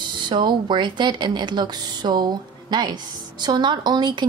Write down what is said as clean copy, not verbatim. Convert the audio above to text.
So worth it, and it looks so nice. So not only can